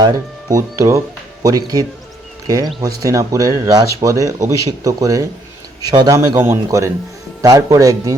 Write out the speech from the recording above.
পুত্র পরীক্ষিতকে হস্তিনাপুরের রাজপদে অভিষিক্ত করে স্বধামে গমন করেন। তারপর একদিন।